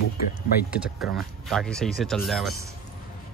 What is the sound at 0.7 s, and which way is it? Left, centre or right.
Speech, centre.